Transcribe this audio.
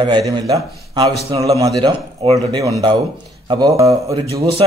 കാര്യമില്ല, ആവശ്യത്തിനുള്ള മധുരം ഓൾറെഡി ഉണ്ടാവും. അപ്പോൾ ഒരു ജ്യൂസ്.